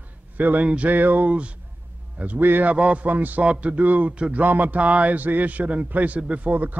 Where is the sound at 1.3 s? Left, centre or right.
Right.